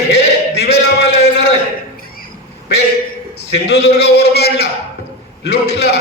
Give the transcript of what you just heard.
हे दिवे लावायला येणार आहे. सिंधुदुर्ग ओरबाडला, लुटला.